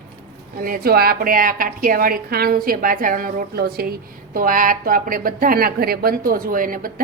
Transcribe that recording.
અને જો આપણે આ કાઠિયાવાડી ખાણું છે, બાજરાનો રોટલો છે એ તો આ તો આપણે બધાના ઘરે બનતો જ હોય અને બધા.